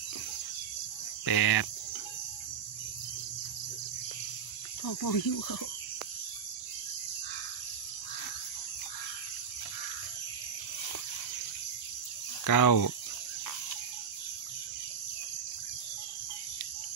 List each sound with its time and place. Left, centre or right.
1.2 s cricket: left
4.8 s cricket: left
12.4 s cricket: left